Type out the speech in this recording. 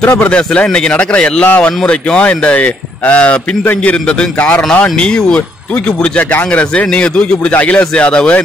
உத்தரப்பிரதேசத்துல இன்னைக்கு நடக்கிற எல்லா வன்முறைக்கும் இந்த பின்தங்கி இருந்ததுக்கும் காரணம் நீ தூக்கி பிடிச்ச காங்கிரஸ், நீங்க தூக்கி பிடிச்ச அகிலேஷ் யாதவ்.